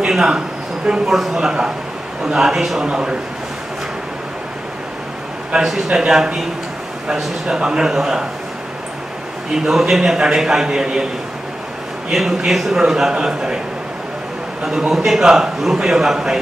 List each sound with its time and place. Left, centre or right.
0.0 s a sound: centre
0.8 s a man's voice: centre
2.9 s a man's voice: centre
5.7 s a man's voice: centre
9.7 s a man's voice: centre
12.1 s a man's voice: centre
14.6 s a man's voice: centre